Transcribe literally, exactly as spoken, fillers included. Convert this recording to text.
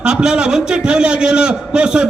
आपल्याला वंचित ठेवल्या गेलं. कोसो.